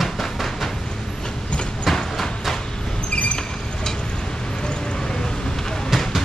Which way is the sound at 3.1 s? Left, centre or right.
Left.